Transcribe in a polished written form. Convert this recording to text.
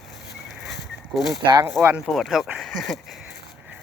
กรุงกลางอ่อนโพดครับ